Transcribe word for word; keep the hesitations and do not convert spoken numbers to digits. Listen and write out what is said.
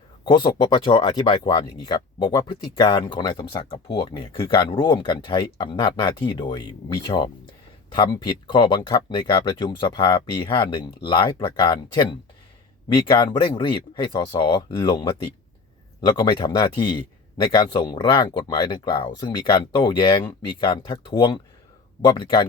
โฆษกปปชอธิบายความอย่างนี้ครับ บอกว่าพฤติการของนายสมศักดิ์กับพวกเนี่ยคือการร่วมกันใช้อำนาจหน้าที่โดยมิชอบ ทำผิดข้อบังคับในการประชุมสภาปี ห้าหนึ่ง หลายประการ เช่น มีการเร่งรีบให้สสลงมติ แล้วก็ไม่ทำหน้าที่ในการส่งร่างกฎหมายดังกล่าว ซึ่งมีการโต้แย้ง มีการทักท้วง ว่าเป็นการ